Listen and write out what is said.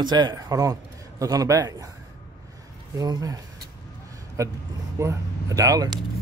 What's that? Hold on. Look on the back. Look on the back. What? $1.